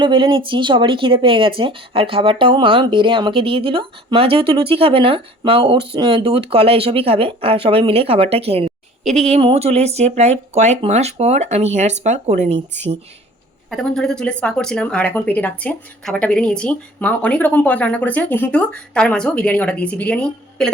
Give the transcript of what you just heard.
বেলে নিচ্ছি, সবারই খিদে পেয়ে গেছে। আর খাবারটাও মা বেড়ে আমাকে দিয়ে দিল। মা যেহেতু লুচি খাবে না, মা ওটস, দুধ, কলা এসবই খাবে। আর সবাই মিলে খাবারটা খেয়ে নিল। এদিকে মৌ চলে এসছে। প্রায় কয়েক মাস পর আমি হেয়ার স্পা করে নিচ্ছি। এতক্ষণ ধরে তো চুলে স্পা করছিলাম, আর এখন পেটে ডাকছে, খাবারটা বেড়ে নিয়েছি। মা অনেক রকম পদ রান্না করেছে, কিন্তু তার মাঝেও বিরিয়ানি অর্ডার দিয়েছি। বিরিয়ানি পেলে।